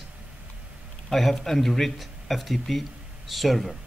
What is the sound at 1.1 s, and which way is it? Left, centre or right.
Speech, centre.